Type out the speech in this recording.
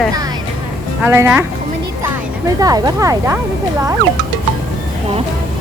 จ่ายนะคะ อะไรนะ เขาไม่ได้จ่ายนะ ไม่จ่ายก็ถ่ายได้ไม่เป็นไร นะ